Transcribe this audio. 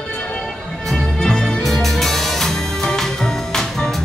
(no speech)